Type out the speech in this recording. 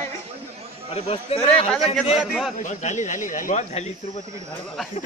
अरे बस. अरे, झाली झाली झाली. बस झाली. 30 रुपये तिकीट झालं.